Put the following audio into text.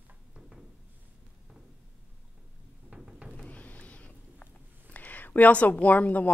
We also warm the